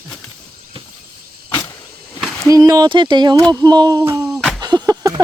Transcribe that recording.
Li no thiab tes yog muaj hmoo.